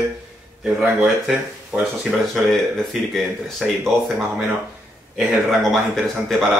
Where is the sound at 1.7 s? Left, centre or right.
Centre.